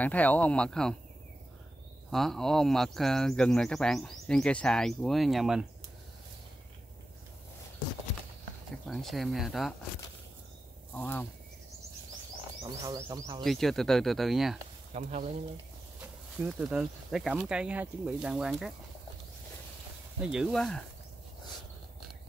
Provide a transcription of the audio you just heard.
Bạn thấy ổ ong mật không? Đó, ổ ong mật rừng này các bạn, trên cây xài của nhà mình. Các bạn xem nha, đó. Ổ ong. Cầm thau lại, cầm thau lại. Chưa, từ từ nha. Cầm thau lại. Chưa, từ từ, để cầm cây ha, chuẩn bị đàng hoàng cái. Nó dữ quá.